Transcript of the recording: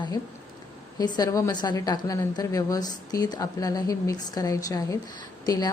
आहे. हे सर्व मसाले टाकल्यानंतर व्यवस्थित आपल्याला हे मिक्स करायचे आहेत.